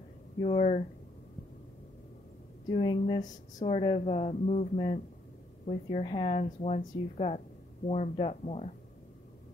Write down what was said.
You're doing this sort of movement with your hands once you've got warmed up more.